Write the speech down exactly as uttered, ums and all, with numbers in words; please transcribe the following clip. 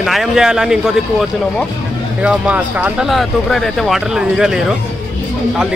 న్యాయం చేయాలని ఇంకో దిక్కు పోతున్నాము. ఇక మా కాంతల తూపురాలు అయితే వాటర్లో దిగలేరు వాళ్ళు.